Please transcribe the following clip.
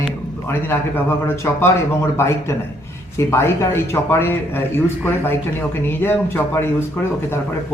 অনেকদিন আগে ব্যবহার করা চপার এবং ওর বাইকটা নেয়। সেই বাইক আর এই চপারে ইউজ করে বাইকটা নিয়ে ওকে নিয়ে যায় এবং চপার ইউজ করে ওকে তারপরে।